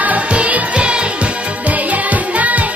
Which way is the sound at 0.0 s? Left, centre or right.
Right.